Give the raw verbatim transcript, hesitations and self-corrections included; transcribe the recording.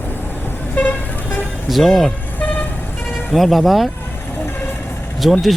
জ্বর। তোমার বাবা জন্টিস।